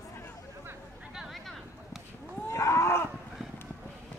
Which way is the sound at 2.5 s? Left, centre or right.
Left.